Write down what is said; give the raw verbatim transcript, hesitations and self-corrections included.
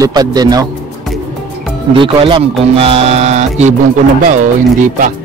Lipad din, no? Hindi ko alam kung uh, ibon ko na ba o hindi pa.